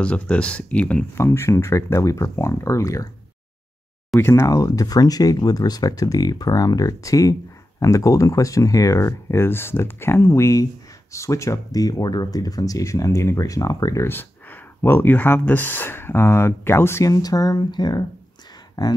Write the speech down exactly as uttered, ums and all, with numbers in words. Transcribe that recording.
Of this even function trick that we performed earlier. We can now differentiate with respect to the parameter t, and the golden question here is that can we switch up the order of the differentiation and the integration operators? Well, you have this uh, Gaussian term here, and